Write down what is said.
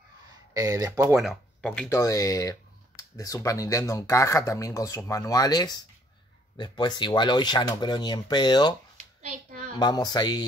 Después, bueno, poquito de Super Nintendo en caja, también con sus manuales. Después, igual hoy ya no creo ni en pedo. Ahí está. Vamos a ir.